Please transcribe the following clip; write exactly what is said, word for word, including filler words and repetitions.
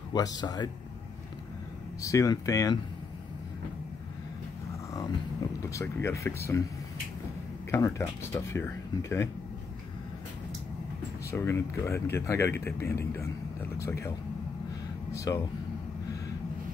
West side. Ceiling fan. Um, it looks like we gotta fix some countertop stuff here, okay? So we're gonna go ahead and get, I gotta get that banding done. That looks like hell. So.